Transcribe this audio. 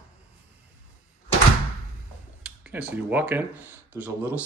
Okay, so you walk in, there's a little